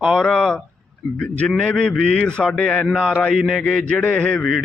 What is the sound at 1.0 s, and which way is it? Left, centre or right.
Speech, centre.